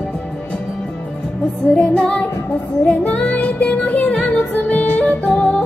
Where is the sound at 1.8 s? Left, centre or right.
Centre.